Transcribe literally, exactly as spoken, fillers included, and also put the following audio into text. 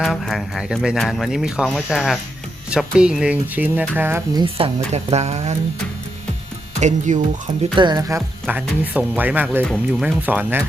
บห่างหายกันไปนานวันนี้มีของมาจาก Shopee หนึ่งชิ้นนะครับ นี้สั่งมาจากร้าน เอ็น ยู Computer นะครับ ร้านนี้ส่งไวมากเลยผมอยู่แม่ฮ่องสอนนะ